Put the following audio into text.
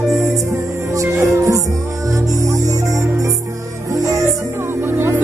This page, 'cause all I need in this life is you.